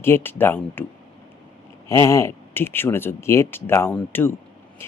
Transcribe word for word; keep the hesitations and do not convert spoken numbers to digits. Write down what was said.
Get down to. হ্যাঁ হ্যাঁ, ঠিক শুনেছ, get down to.